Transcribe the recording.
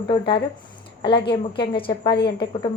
ఉంటారు. అలాగే ముఖ్యంగా చెప్పాలి అంటే కుటుంబ.